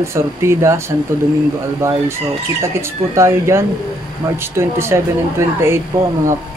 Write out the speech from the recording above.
Surtida, Santo Domingo, Albay. So kita-kits po tayo dyan. March 27 and 28 po, mga